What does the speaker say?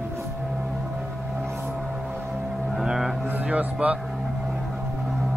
Alright, this is your spot.